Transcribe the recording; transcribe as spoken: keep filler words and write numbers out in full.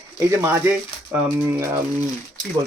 এই যে মা যে উম, উম, কি বল।